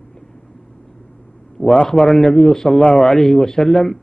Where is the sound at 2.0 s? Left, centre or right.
Centre.